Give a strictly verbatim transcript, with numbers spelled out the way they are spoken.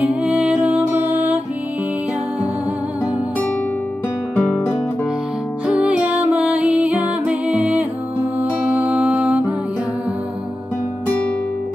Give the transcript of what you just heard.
Mero Mahia, Haya Mahia Mero Maya.